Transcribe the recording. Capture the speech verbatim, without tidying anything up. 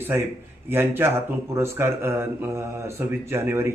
साहेब यांच्या हातून पुरस्कार सव्वीस जानेवारी.